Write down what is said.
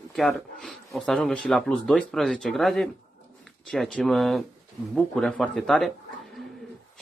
Chiar o să ajungă și la plus 12 grade, ceea ce mă bucură foarte tare.